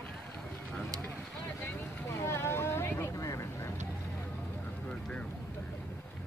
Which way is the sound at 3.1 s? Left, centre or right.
Left.